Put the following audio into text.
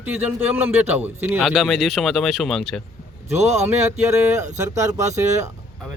Citizen તો એમનેમ બેઠા હોય, સિનિયર. આગામી દિવસોમાં તમે શું માંગ છે? જો અમે અત્યારે સરકાર પાસે